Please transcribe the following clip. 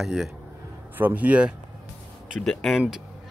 Here, from here to the end.